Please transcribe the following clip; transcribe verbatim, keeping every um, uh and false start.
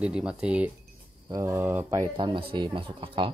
Di mati eh, Paitan masih masuk akal.